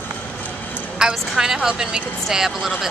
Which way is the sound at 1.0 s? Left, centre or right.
Centre.